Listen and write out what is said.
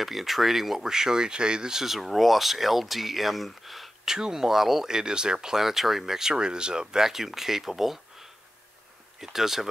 Champion Trading. What we're showing you today, this is a Ross LDM2 model. It is their planetary mixer. It is a vacuum capable. It does have